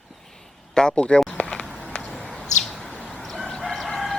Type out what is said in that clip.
ตาปลูกแตง